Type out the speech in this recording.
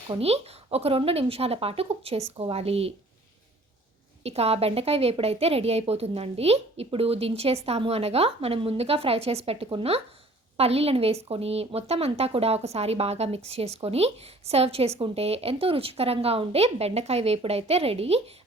కొని ఒక 2 నిమిషాల పాటు కుక్ చేసుకోవాలి. ఇక బెండకాయ వేపుడైతే రెడీ అయిపోతుందండి. ఇప్పుడు దించేస్తాము అనగా మనం ముందుగా ఫ్రై చేసి పెట్టుకున్న పల్లీలను వేసుకొని మొత్తం అంతా కూడా ఒకసారి బాగా మిక్స్ చేసుకొని సర్వ్ చేసుకుంటే ఎంతో రుచికరంగా ఉండే బెండకాయ వేపుడైతే రెడీ.